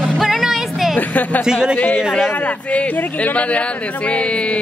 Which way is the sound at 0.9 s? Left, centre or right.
Left.